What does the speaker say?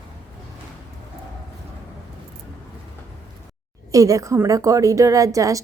এই দেখো আমরা করিডোর আর জাস্ট।